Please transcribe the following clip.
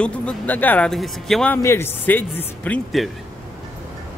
Junto da garagem. Isso aqui é uma Mercedes Sprinter.